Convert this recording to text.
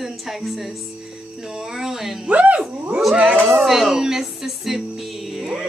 Texas, New Orleans, Woo! Jackson, Mississippi.